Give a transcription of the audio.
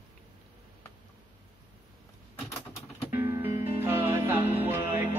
เธอสังเวย